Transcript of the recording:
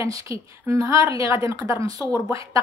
كنشكي. النهار اللي غادي نقدر نصور بواحد.